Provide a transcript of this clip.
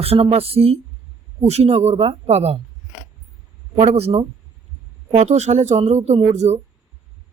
Option number C, Kushinagar বা পাবা। পরের প্রশ্ন, কত সালে চন্দ্রগুপ্ত মৌর্য